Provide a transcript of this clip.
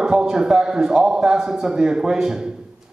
Culture factors all facets of the equation.